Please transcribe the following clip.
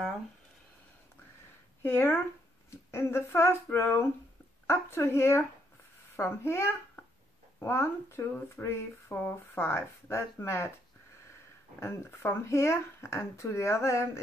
Here in the first row up to here, from here, 1, 2, 3, 4, 5, that's mat, and from here and to the other end.